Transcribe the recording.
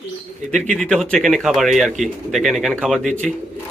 এদেরকে দিতে হচ্ছে এখানে খাবার, এই আর কি। দেখেন এখানে খাবার দিচ্ছি।